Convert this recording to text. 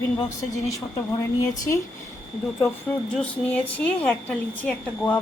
Tiffin বক্সে জিনিসপত্র ভরে নিয়েছি, দুটো ফ্রুট জুস নিয়েছি, একটা লিচি একটা গোয়া।